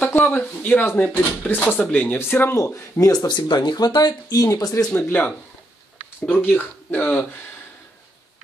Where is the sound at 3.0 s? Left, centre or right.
Left.